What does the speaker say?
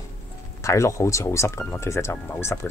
睇落好似好濕咁咯，其實就唔係好濕嘅。